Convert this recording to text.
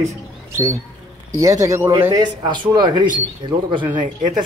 Sí. ¿Y este qué color es? Este es azul a las grises, el otro que se enseña. Este